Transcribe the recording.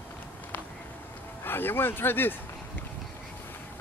Oh, you want to try this?